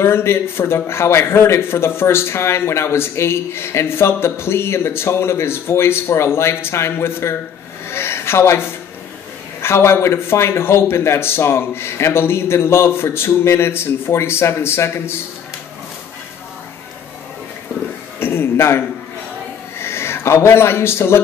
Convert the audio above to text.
How I heard it for the first time when I was 8 and felt the plea and the tone of his voice for a lifetime with her. How I would find hope in that song and believed in love for 2 minutes and 47 seconds. 9. Abuela used to look